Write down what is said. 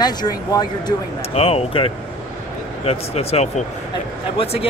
Measuring while you're doing that. Oh, okay. That's helpful. And once again,